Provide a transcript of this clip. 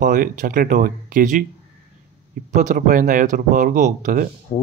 Chocolate ಹೂವು KG 20 ರೂಪಾಯಿಂದ 50 ರೂಪಾಯಿವರೆಗೂ ಹೋಗ್ತದೆ. ಹೂವು.